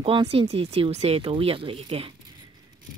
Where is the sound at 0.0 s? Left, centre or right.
Right.